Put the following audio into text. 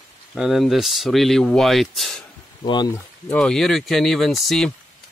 And then this really white one. Oh, here you can even see.